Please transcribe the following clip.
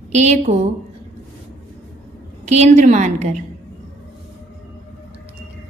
ए को केंद्र मानकर।